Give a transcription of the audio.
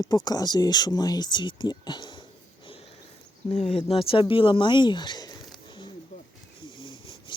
Показує, що має цвіт. Ні. Не видно. А ця біла має, Ігор?